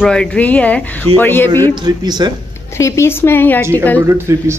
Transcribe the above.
Embroidery है और ये भी 3 पीस है। 3 पीस में है ये article. 3 piece.